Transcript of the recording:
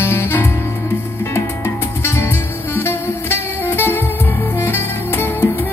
(no speech)